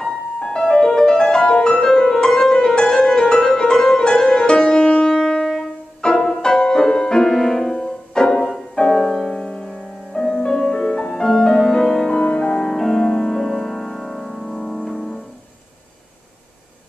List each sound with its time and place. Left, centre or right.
0.0 s music: centre
8.9 s music: centre
9.3 s music: centre
12.1 s music: centre